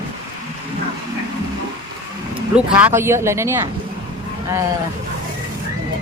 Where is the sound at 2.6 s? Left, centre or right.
Centre.